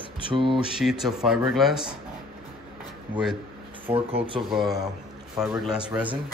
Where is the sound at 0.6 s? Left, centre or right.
Centre.